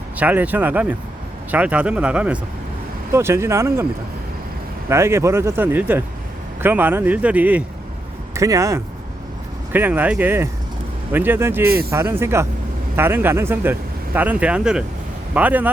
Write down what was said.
잘 헤쳐나가며 잘 다듬어 나가면서 또 전진하는 겁니다. 나에게 벌어졌던 일들, 그 많은 일들이 그냥 나에게 언제든지 다른 생각, 다른 가능성들, 다른 대안들을 마련할.